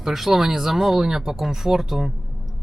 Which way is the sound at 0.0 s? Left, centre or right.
Centre.